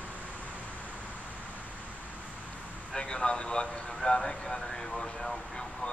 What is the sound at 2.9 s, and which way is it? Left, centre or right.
Speech, left.